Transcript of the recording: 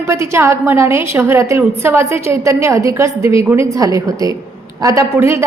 गणपतीच्या आगमनाने शहरातील उत्सवाचे चैतन्य अधिकच द्विगुणित झाले होते. आता पुढील.